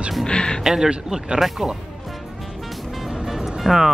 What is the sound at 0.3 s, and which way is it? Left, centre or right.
Music, left.